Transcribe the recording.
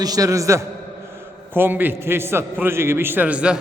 İşlerinizde kombi, tesisat, proje gibi işlerinizde.